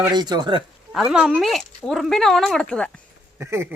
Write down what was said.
അവിടെ ഈ ചോറ്? അത് മമ്മി ഉറുമ്പിന് ഓണം കൊടുത്തതാ.